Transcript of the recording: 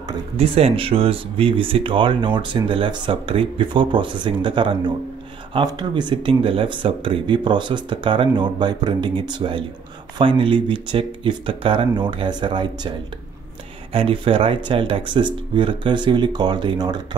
This ensures we visit all nodes in the left subtree before processing the current node. After visiting the left subtree, we process the current node by printing its value. Finally, we check if the current node has a right child. And if a right child exists, we recursively call the inorder.